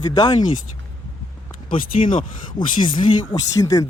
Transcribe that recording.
Відповідальність. Постійно усі злі, усі.